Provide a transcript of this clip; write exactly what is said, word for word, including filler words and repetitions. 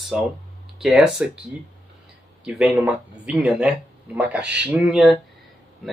Que é essa aqui, que vem numa vinha, né? Numa caixinha, né?